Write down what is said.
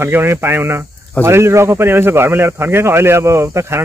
थन्क्याउनु पाएन। अलिअलि रहेको पनि यसो घरमा ल्याएर थन्क्याएको, अहिले अब उता खाना।